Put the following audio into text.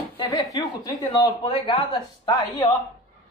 TV Philco 39 polegadas, tá aí, ó.